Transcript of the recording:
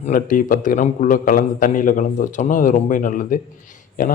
இல்லாட்டி 10 கிராமுக்குள்ளே கலந்து தண்ணியில் கலந்து வச்சோம்னா அது ரொம்ப நல்லது. ஏன்னா.